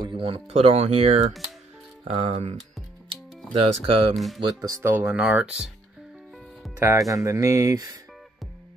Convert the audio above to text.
You want to put on here. Does come with the Stolen Arts tag underneath.